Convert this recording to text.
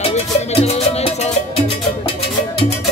Wilson y métele Nelson.